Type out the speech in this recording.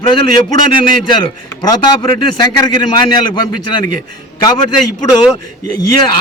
ప్రజలు ఎప్పుడో నిర్ణయించారు ప్రతాప్ రెడ్డిని శంకరగిరి మాన్యాలకు పంపించడానికి. కాబట్టి ఇప్పుడు ఈ